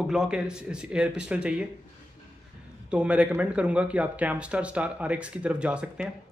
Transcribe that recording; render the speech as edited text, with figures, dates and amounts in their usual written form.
Glock air pistol चाहिए तो मैं रेकमेंड करूंगा कि आप Camstar star RX की तरफ जा सकते हैं।